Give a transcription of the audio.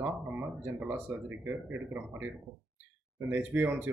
தான் நம்ம ஜென்ரலாக சர்ஜரிக்கு எடுக்கிற மாதிரி இருக்கும். இந்த HbA1c.